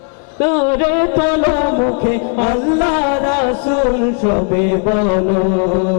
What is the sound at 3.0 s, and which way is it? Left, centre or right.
Music, left.